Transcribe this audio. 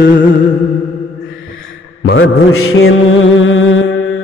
മനുഷ്യൻ.